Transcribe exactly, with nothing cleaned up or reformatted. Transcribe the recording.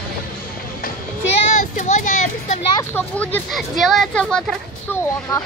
Сегодня я представляю, что будет делаться в аттракционах.